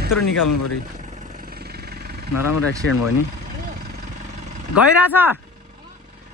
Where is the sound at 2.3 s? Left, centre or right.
Left.